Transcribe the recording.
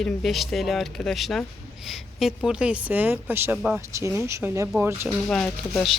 25 TL arkadaşlar. Evet, burada ise Paşabahçe'nin şöyle borcamı var arkadaşlar.